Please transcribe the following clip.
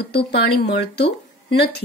પૂરતું પાણી મળતું નથી.